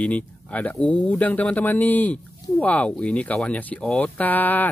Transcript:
Ini ada udang teman-teman nih. Wow, ini kawannya si Otan.